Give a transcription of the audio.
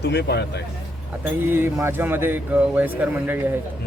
तुम्ही पाळताय? आता ही माझ्यामध्ये एक वयस्कर मंडळी आहे.